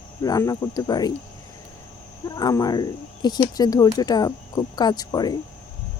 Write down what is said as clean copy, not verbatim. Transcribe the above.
রান্না করতে পারি। আমার এক্ষেত্রে ধৈর্যটা খুব কাজ করে।